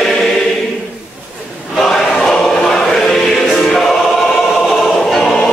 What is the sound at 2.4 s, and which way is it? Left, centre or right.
Choir, centre.